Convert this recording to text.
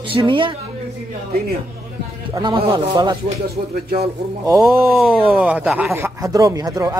صينية؟ كينيا. أنا ما بلد. أسود أسود رجال حرمه. Oh, هذا حضرمي حضرمي.